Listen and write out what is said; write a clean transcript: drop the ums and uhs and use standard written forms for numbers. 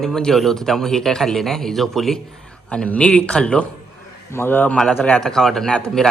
पण जेवलो होतो, त्यामुळे हे काय खाल्ले नाही, ही झोपवली आणि मी खाल्लो. मग मला तर काय आता खा वाटत नाही आता मी.